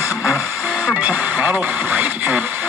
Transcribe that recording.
Model.